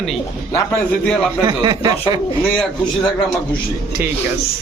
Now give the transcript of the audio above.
না, আপনাকে দিয়ে লাভ নাই তো, দর্শক নিয়ে খুশি থাকলে আমরা খুশি। ঠিক আছে।